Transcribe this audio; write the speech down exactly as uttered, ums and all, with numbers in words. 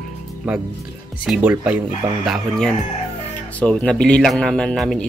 Magsibol pa yung ibang dahon yan. So nabili lang naman namin.